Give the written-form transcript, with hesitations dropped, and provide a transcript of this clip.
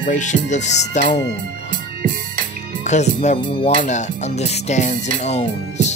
Generations of stone. 'Cause marijuana understands and owns.